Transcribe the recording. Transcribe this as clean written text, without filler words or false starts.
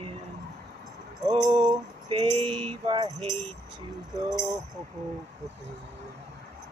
Oh, babe, I hate to go.